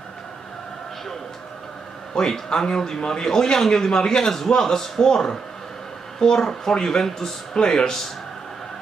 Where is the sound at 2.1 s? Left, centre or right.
Centre.